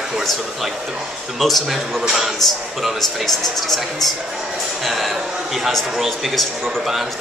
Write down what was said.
Records for the most amount of rubber bands put on his face in 60 seconds. He has the world's biggest rubber band.